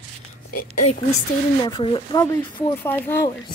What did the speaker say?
Like, we stayed in there for probably 4 or 5 hours.